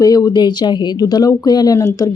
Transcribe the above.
येऊ द्यायचे आहे. दुधाला उकळी आल्यानंतर.